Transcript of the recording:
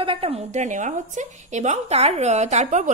একটা মুদ্রা নেওয়া হচ্ছে এবং তারপর।